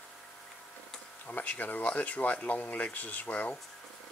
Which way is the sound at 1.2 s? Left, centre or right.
Left.